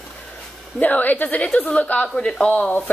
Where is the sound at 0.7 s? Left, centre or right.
Left.